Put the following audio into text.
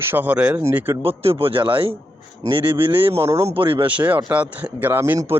শহরের নিকটবর্তী উপজেলায় নিরিবিলি মনোরম পরিবেশে, অর্থাৎ গ্রামীণ।